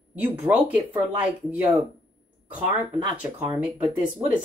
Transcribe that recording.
You broke it for like your karma, not your karmic, but this, what is